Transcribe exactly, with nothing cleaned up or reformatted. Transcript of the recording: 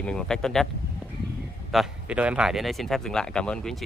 Mình một cách tốt nhất. Rồi, video em Hải đến đây xin phép dừng lại. Cảm ơn quý anh chị.